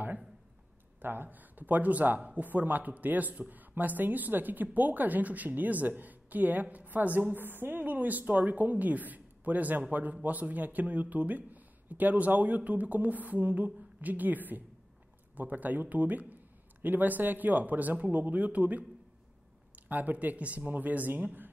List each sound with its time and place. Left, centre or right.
1.0 s speech: right